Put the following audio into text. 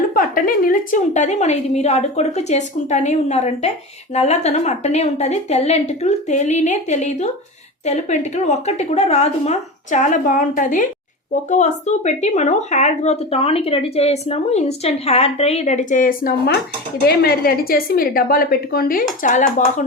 నలుపు అట్టనే నిలిచి ఉంటుంది. మనం ఇది మీరు అడుకొడుకు చేసుకుంటానే ఉన్నారంటే నల్లతనం అట్టనే ఉంటుంది. తెల్ల ఎంటుకలు తెలియనే తెలీదు, తెలుపు ఎంటుకలు ఒక్కటి కూడా రాదుమా. చాలా బాగుంటుంది. ఒక వస్తువు పెట్టి మనం hair growth tonic ready చేసినాము, instant hair dry ready చేసినామమ్మా. ఇదే మరి రెడీ చేసి మీరు డబ్బాలో పెట్టుకోండి, చాలా బాగుంటుంది.